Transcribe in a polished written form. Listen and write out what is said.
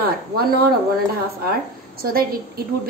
1 hour or 1.5 hour, so that it would